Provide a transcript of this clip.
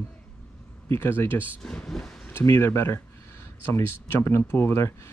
because they just, to me, they're better. Somebody's jumping in the pool over there.